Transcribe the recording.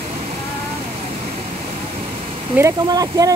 Mire cómo la quiere.